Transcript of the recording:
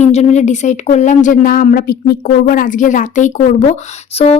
তিনজন মিলে ডিসাইড করলাম যে না, আমরা পিকনিক করবো আর আজকে রাতেই করব। সো।